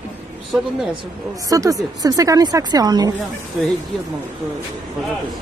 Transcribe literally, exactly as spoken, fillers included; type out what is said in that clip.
Sot o nesër. Sot, sepse ka nis aksioni. Po, ja, të heq gjithë më, të përgatis.